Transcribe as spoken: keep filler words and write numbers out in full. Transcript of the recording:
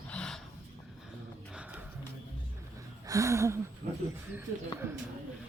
진짜 잘.